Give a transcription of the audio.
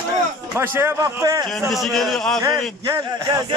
Paşa'ya bak be. Kendisi geliyor, aferin. Gel gel.